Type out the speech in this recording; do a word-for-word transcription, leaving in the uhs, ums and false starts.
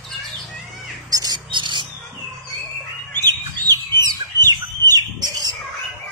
(no speech)